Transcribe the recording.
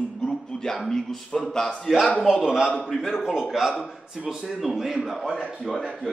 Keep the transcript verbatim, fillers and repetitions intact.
Um grupo de amigos fantástico. Thiago Maldonado, primeiro colocado. Se você não lembra, olha aqui, olha aqui.